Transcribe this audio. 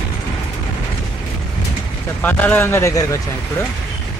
So Patalaganga దగ్గరికి వచ్చాం ఇప్పుడు.